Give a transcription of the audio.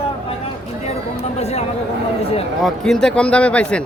কিনতে কম দাম পাইছে, আমাকে কম দাম দিছে। ও, কিনতে কম দামে পাইছেন।